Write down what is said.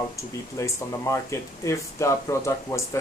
To be placed on the market if the product was